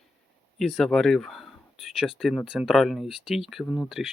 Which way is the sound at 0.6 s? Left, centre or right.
Centre.